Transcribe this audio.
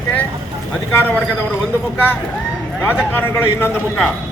ಅಧಿಕಾರ ವರ್ಗದವರು ಒಂದು ಮುಖ, ರಾಜಕಾರಣಿಗಳು ಇನ್ನೊಂದು ಮುಖ.